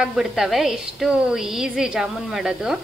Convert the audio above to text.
ಆಗ್ಬಿಡ್ತವೆ. ಇಷ್ಟು ಈಸಿ ಜಾಮೂನ್ ಮಾಡೋದು.